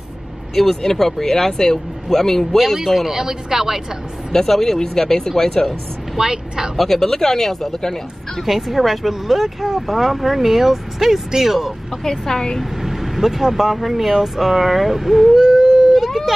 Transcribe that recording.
It was inappropriate. And I said, I mean, what is going on? And we just got white toast. That's all we did. We just got basic white toast. White toast. Okay, but look at our nails though. Look at our nails. You can't see her rash, but look how bomb her nails. Stay still. Okay, sorry. Look how bomb her nails are. Ooh, look at